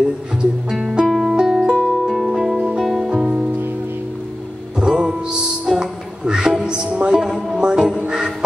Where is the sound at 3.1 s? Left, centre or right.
Right.